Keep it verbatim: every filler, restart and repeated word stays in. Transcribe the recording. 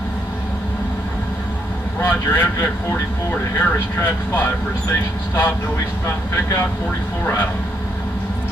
Roger, Amtrak forty-four to Harris Track five for a station stop, no eastbound pickout, forty-four out.